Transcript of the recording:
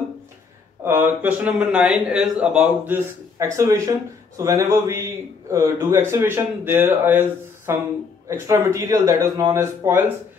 Question number 9 is about this excavation. So whenever we do excavation, there is some extra material that is known as spoils.